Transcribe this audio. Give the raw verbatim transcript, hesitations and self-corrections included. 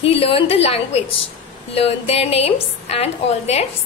He learned the language, learned their names and all their